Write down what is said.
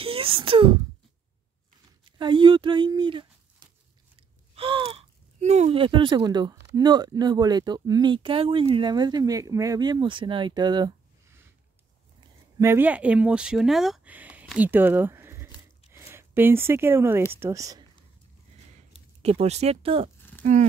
Esto? Hay otro ahí, mira. ¡Oh! No, espera un segundo. No, no es boleto. Me cago en la madre, me había emocionado y todo. Me había emocionado y todo. Pensé que era uno de estos. Que por cierto...